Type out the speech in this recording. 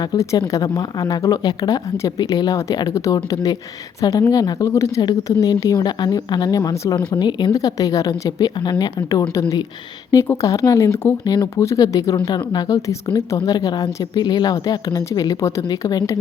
నగలు ఇచ్చాను కదమ్మా, ఆ నగలు ఎక్కడా అని చెప్పి లీలావతి అడుగుతూ ఉంటుంది. సడన్గా నగల గురించి అడుగుతుంది ఏంటి ఈవిడ అని అనన్య మనసులో అనుకుని, ఎందుకు అత్తయ్య గారు అని చెప్పి అనన్య అంటూ ఉంటుంది. నీకు కారణాలు ఎందుకు, నేను పూజ గది దగ్గర ఉంటాను, నగలు తీసుకుని తొందరగా రా అని చెప్పి లీలావతి అక్కడి నుంచి వెళ్ళిపోతుంది. ఇక వెంటనే.